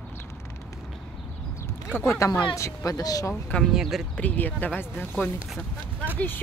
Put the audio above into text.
Какой-то мальчик подошел ко мне, говорит: привет, давай знакомиться.